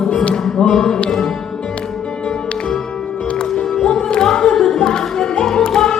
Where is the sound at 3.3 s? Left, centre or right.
Centre.